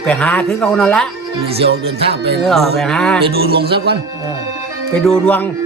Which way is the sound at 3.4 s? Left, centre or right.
Right.